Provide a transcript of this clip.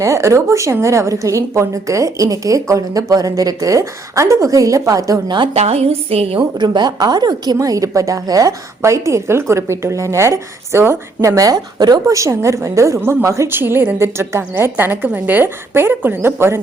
Robot Shankar அவர்களின் பொண்ணுக்கு இன்னைக்கு குழந்தை பிறந்திருக்கு. அந்த வகையில பார்த்தோம்னா தாயும் சேயும் ரொம்ப ஆரோக்கியமா இருப்பதாக வைத்தியர்கள் குறிப்பிட்டுள்ளனர். ஸோ நம்ம ரோபோ சங்கர் வந்து ரொம்ப மகிழ்ச்சியில இருந்துட்டு இருக்காங்க. தனக்கு வந்து பேர குழந்தை.